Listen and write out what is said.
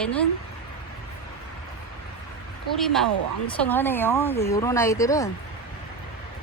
얘는 뿌리만 왕성하네요. 요런 아이들은.